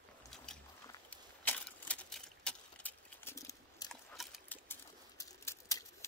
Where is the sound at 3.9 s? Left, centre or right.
Centre.